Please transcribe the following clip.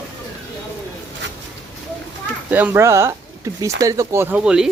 তো আমরা একটু বিস্তারিত কথা বলি।